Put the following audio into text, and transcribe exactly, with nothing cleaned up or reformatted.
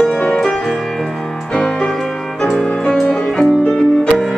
(no speech)